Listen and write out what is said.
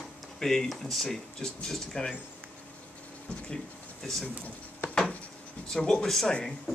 B and C, just to kind of keep it simple. So what we're saying